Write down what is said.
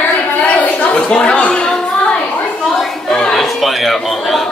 What's going on? Oh, they're just finding out online.